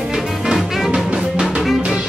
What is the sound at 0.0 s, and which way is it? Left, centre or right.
Music, centre.